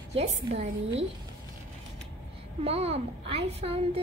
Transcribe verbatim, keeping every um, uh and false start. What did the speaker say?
Yes, Bunny. Mom, I found